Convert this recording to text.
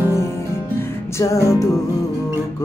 जादू।